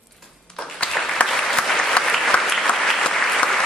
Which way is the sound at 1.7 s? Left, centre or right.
Centre.